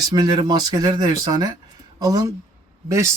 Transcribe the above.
Kesmeleri, maskeleri de efsane. Alın. 5.